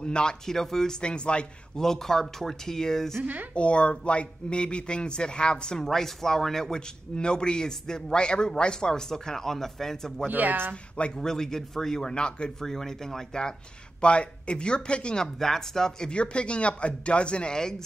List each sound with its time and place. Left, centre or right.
0.0 s a man's voice: left
1.0 s speech: left
1.8 s a man's voice: centre
3.5 s speech: left
5.9 s a man's voice: centre
10.2 s speech: right
11.1 s a man's voice: centre
12.1 s speech: left
12.5 s a man's voice: centre
14.0 s speech: left
15.2 s a man's voice: centre
16.1 s speech: left
17.6 s a man's voice: centre